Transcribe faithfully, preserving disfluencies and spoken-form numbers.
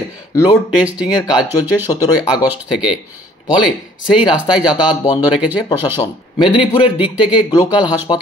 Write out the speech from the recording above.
Load টেস্টিংয়ের কাজ চলছে সতেরোই আগস্ট থেকে। ফলে সেই রাস্তায় যাতায়াত বন্ধ রেখেছে প্রশাসন। মেদিনীপুরের দিক থেকে গ্লোকাল হাসপাতাল।